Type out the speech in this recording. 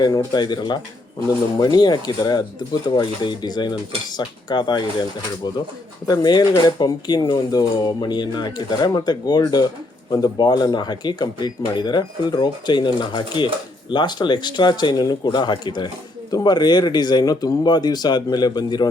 ನೋಡ್ತಾ ಇದ್ದೀರಲ್ಲ, ಒಂದೊಂದು ಮಣಿ ಹಾಕಿದ್ದಾರೆ. ಅದ್ಭುತವಾಗಿದೆ ಈ ಡಿಸೈನ್ ಅಂತೂ, ಸಖತ್ತಾಗಿದೆ ಅಂತ ಹೇಳ್ಬೋದು. ಮತ್ತು ಮೇಲ್ಗಡೆ ಪಂಪ್ಕಿನ್ ಒಂದು ಮಣಿಯನ್ನು ಹಾಕಿದ್ದಾರೆ. ಮತ್ತು ಗೋಲ್ಡ್ ಒಂದು ಬಾಲನ್ನು ಹಾಕಿ ಕಂಪ್ಲೀಟ್ ಮಾಡಿದ್ದಾರೆ. ಫುಲ್ ರೋಪ್ ಚೈನನ್ನು ಹಾಕಿ ಲಾಸ್ಟಲ್ಲಿ ಎಕ್ಸ್ಟ್ರಾ ಚೈನನ್ನು ಕೂಡ ಹಾಕಿದ್ದಾರೆ. ತುಂಬ ರೇರ್ ಡಿಸೈನು, ತುಂಬ ದಿವಸ ಆದಮೇಲೆ ಬಂದಿರೋ.